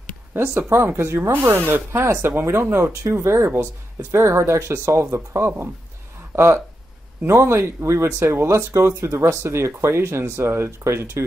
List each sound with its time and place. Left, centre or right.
0.3 s speech: right